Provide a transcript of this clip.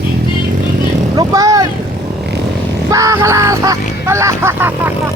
Lupad! Bakalala! Ala!